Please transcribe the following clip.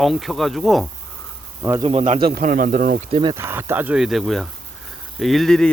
엉켜가지고 아주 뭐 난장판을 만들어 놓기 때문에 다 따줘야 되고요. 일일이.